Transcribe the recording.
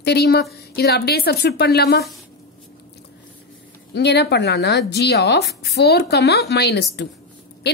தெரியுமா? இதுல அப்படியே சப்ஸ்டியூட் பண்ணலாமா? இங்க என்ன பண்ணலாம்னா g of 4 comma minus 2.